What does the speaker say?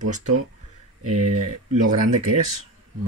Puesto lo grande que es.